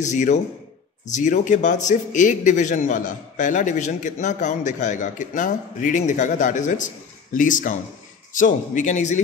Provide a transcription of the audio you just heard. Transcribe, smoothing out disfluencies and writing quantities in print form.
0 0 के बाद सिर्फ एक डिवीजन वाला पहला डिवीजन कितना काउंट दिखाएगा, कितना रीडिंग दिखाएगा, that is its least count. So we can easily